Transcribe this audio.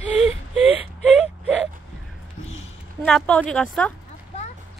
근데 아빠 어디 갔어? 아빠?